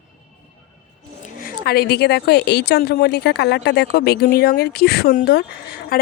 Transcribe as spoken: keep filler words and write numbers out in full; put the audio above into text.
আর এদিকে দেখো এই চন্দ্রমল্লিকার কালারটা দেখো বেগুনি রঙের, কি সুন্দর। আর।